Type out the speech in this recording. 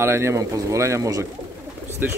Ale nie mam pozwolenia, może w styczniu.